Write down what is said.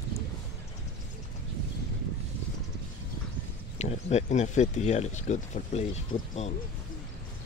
Beh, in effetti here is good for play football.